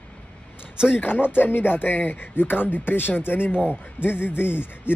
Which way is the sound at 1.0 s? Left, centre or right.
Left.